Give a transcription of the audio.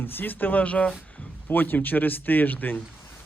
Кінці стелажа, потім через тиждень.